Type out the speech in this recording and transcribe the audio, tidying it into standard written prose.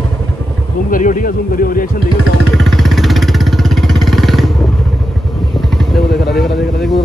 Zoom करियो, ठीक है, जूम करियो, रिएक्शन देखियो क्या होंगे। देखो देख रहा देख रहा देख रहा देखो।